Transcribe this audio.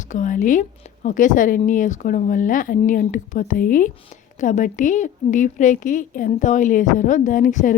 వేసుకోవాలి. ఒకేసారి అన్నీ వేసుకోవడం వల్ల అన్నీ అంటుకుపోతాయి. కాబట్టి డీప్ ఫ్రైకి ఎంత ఆయిల్ వేసారో దానికి.